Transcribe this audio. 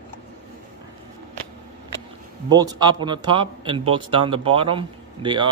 Bolts up on the top and bolts down the bottom. They